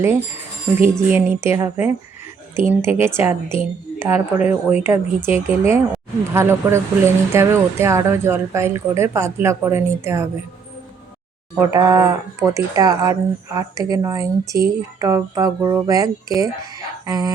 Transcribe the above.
ভিজিয়ে নিতে হবে 3 থেকে 4 দিন। তারপরে ওইটা ভিজে গেলে ভালো করে গুলে নিতে হবে। ওতে আরও জল পাইল করে পাতলা করে নিতে হবে। ওটা প্রতিটা 8 থেকে 9 ইঞ্চি টব বা গ্রো ব্যাগকে।